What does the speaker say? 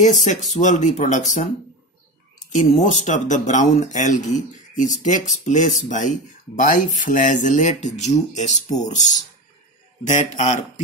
Asexual reproduction in most of the brown algae takes place by biflagellate zoospores that are